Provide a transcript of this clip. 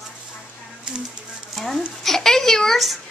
And Hey viewers!